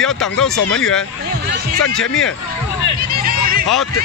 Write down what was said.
要挡到守门员，站前面。好。